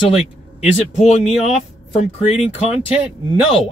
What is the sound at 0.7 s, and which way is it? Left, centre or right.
Speech, centre.